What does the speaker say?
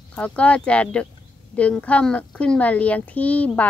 เขาก็จะ ดึงเข้าขึ้นมาเลี้ยงที่ใบ